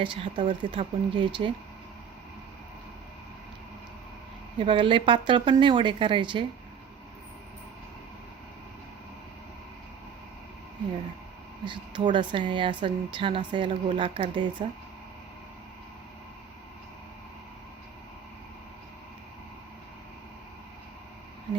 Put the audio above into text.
अशा हातावरती थापून घ्यायचे. हे बघा, लय पातळ पण नाही वडे करायचे. हे बघा, असं थोडासा हे असं छान असं याला गोल आकार द्यायचा. आणि